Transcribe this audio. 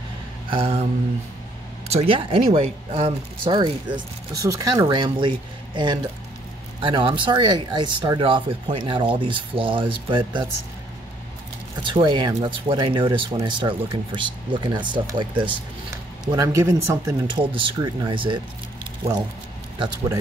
So yeah, anyway, sorry, this was kind of rambly, and I know, I'm sorry I started off with pointing out all these flaws, but that's who I am. That's what I notice when I start looking at stuff like this. When I'm given something and told to scrutinize it, well, that's what I